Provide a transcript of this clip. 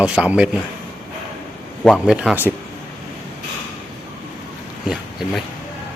3 เมตรนะ กว้าง1.50 เมตร เนี่ยเห็นไหม